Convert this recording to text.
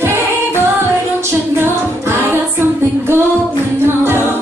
Hey boy, don't you know I got something going on?